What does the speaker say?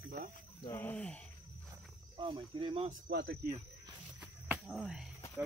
Dá? Dá. É. Ó, mãe, tirei mais umas quatro aqui, ó. Olha.